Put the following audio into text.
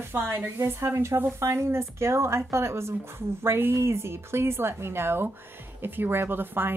Find. Are you guys having trouble finding this gill? I thought it was crazy. Please let me know if you were able to find.